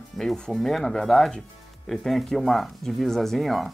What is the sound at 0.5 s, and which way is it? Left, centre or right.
Speech, centre.